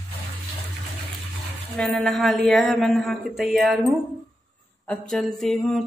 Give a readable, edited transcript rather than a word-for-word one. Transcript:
मैंने नहा लिया है, मैं नहा के तैयार हूँ। अब चलती हूँ।